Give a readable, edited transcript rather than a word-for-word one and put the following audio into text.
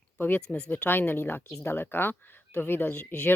Powiedzmy zwyczajne lilaki z daleka, to widać.